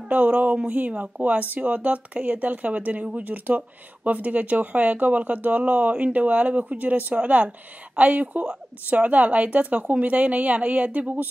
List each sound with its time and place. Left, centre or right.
0.1 s speech: right